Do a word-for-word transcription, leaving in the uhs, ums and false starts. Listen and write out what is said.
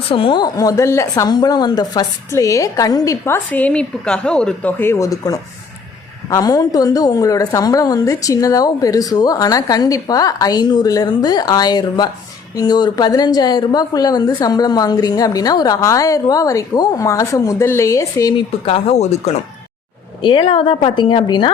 மாதமும் முதல்ல சம்பளம் வந்த ஃபஸ்ட்லேயே கண்டிப்பாக சேமிப்புக்காக ஒரு தொகையை ஒதுக்கணும். அமௌண்ட் வந்து உங்களோட சம்பளம் வந்து சின்னதாகவோ பெருசோ, ஆனால் கண்டிப்பாக ஐநூறுலேருந்து ஆயிரம் ரூபாய். நீங்கள் ஒரு பதினஞ்சாயிரம் ரூபாய்க்குள்ளே வந்து சம்பளம் வாங்குறீங்க அப்படின்னா ஒரு ஆயிரம் ரூபா வரைக்கும் மாதம் முதல்லையே சேமிப்புக்காக ஒதுக்கணும். ஏழாவதாக பார்த்தீங்க அப்படின்னா.